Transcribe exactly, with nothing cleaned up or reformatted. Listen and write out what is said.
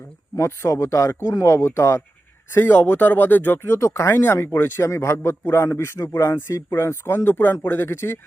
মৎস্য অবতার, কূর্ম অবতার, সেই অবতারবাদের যত যত কাহিনী আমি পড়েছি, আমি ভাগবত পুরাণ, বিষ্ণু পুরাণ, শিব পুরাণ, স্কন্দ পুরাণ পড়ে দেখেছি।